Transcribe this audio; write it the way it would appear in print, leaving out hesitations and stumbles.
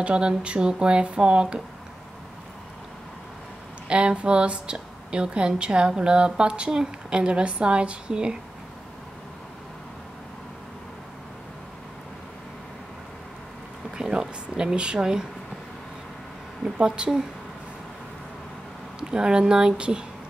Jordan 2 Grey Fog. And first, you can check the button and the side here. Okay, let me show you the button. Yeah, the Nike.